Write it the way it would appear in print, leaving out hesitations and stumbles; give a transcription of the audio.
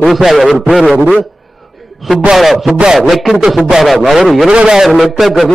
விவசாயி, அவர் பேர் வந்து சுப்பாராவ், நெக்கின்ற சுப்பாராவ். அவர் 20,000 ஹெக்டேர்.